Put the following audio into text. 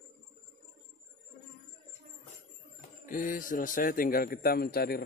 Oke, selesai, tinggal kita mencari.